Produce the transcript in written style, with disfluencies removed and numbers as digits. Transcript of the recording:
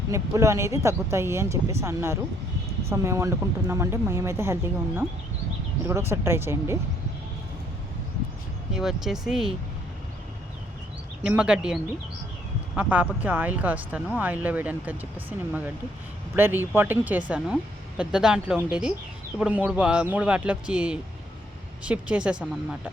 నొప్పులు అనేది తగ్గుతాయి అని చెప్పేసి అన్నారు. సో మేము వండుకుంటున్నామండి, మేమైతే హెల్తీగా ఉన్నాం. మీరు కూడా ఒకసారి ట్రై చేయండి. ఇవి వచ్చేసి నిమ్మగడ్డి అండి. మా పాపకి ఆయిల్ కాస్తాను, ఆయిల్లో వేయడానికి అని చెప్పేసి నిమ్మగడ్డి. ఇప్పుడే రీపాటింగ్ చేశాను. పెద్ద దాంట్లో ఉండేది, ఇప్పుడు మూడు వాటిలోకి షిఫ్ట్ చేసేసామన్నమాట.